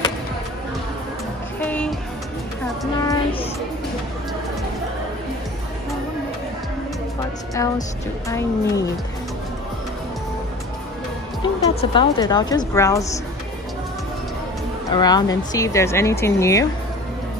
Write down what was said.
Okay, have NARS. What else do I need? I think that's about it. I'll just browse around and see if there's anything new.